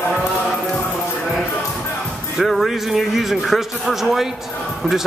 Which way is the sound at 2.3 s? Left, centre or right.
Centre.